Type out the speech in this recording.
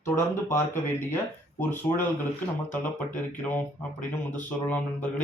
தொடர்ந்து பார்க்க வேண்டிய ஒரு சூழல்களுக்கு நம்ம தள்ளப்பட்டிருக்கிறோம் அப்படின்னு வந்து சொல்லலாம் நண்பர்களே.